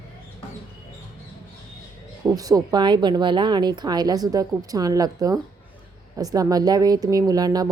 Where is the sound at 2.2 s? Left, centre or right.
Centre.